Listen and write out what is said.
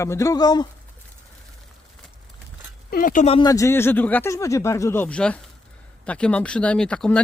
Mamy drugą. No to mam nadzieję, że druga też będzie bardzo dobrze. Takie mam przynajmniej taką nadzieję.